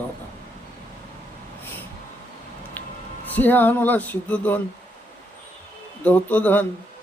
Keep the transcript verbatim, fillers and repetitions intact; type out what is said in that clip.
होता. सिंह हनुला शुद्धोधन, दौतोधन.